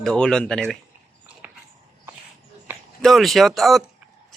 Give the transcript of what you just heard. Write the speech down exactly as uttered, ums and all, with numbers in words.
Duolon tani be. Dol, shout out.